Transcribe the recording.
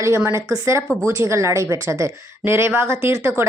காளியம்மனுக்கு சிறப்பு பூஜைகள் நடைபெற்றது. நிறைவாக தீர்த்த